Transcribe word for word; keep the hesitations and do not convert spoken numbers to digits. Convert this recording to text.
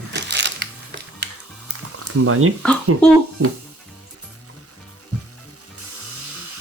많이? 오!